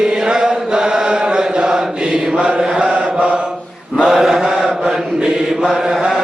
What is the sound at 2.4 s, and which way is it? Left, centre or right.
Mantra, right.